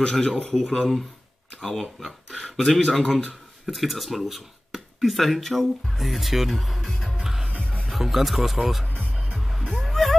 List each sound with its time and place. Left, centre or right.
0.0 s speech: centre
1.6 s speech: centre
3.6 s speech: centre
7.4 s music: left
7.9 s speech: centre
9.1 s music: right
9.8 s music: centre